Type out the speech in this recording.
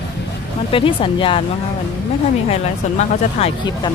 มันเป็นที่สัญญาณมั้งคะวันนี้ไม่ค่อยมีใครไลฟ์ส่วนมากเขาจะถ่ายคลิปกัน